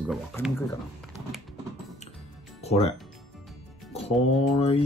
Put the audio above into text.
が分かりにくいかな。これい。